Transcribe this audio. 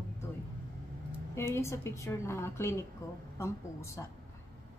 To eh. Pero yung sa picture na clinic ko, pangpusa.